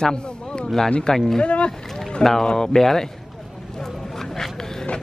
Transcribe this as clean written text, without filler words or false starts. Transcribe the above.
Là những cành đào bé đấy.